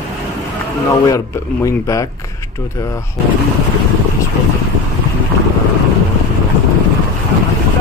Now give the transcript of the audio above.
Now we are moving back to the home. This was the complete overview of the.